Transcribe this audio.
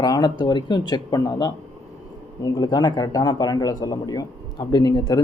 பிராணத்து வரைக்கும் செக் பண்ணால் தான் உங்களுக்கான கரெக்டான பலன்களை சொல்ல முடியும். அப்படி நீங்கள்.